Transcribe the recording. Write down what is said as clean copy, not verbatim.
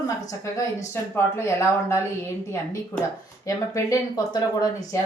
నాకు చక్కగా ఇన్స్టెంట్ పాట్లో ఎలా వండాలి ఏంటి అన్నీ కూడా. ఏమో పెళ్ళైన కొత్తలో కూడా నీ చేత.